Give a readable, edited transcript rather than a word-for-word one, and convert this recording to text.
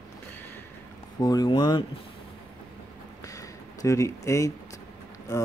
41, 38.